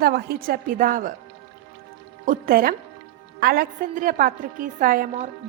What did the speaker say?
വഹിച്ച പിതാവ്? ഉത്തരം അലക്സാന്ദ്രിയ പാത്രിക്കീസായ മോർ.